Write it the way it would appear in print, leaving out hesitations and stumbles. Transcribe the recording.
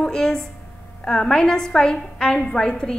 is minus 5 and y3